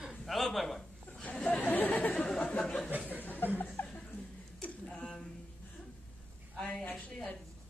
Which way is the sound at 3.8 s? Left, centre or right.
Left.